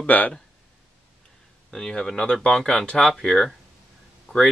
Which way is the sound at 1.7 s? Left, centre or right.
Centre.